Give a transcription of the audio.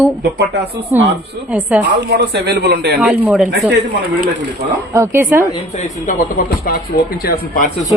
Dupattas, scarfs, Yes, sir. All models available ఉంటాయండి. All models. Next అయితే మనం వీడియోలోకి వెళ్ళిపోదాం. Okay sir. ఏం సైజ్, ఇంకా కొత్త కొత్త స్టాక్స్ ఓపెన్ చేయాల్సిన పార్సల్స్.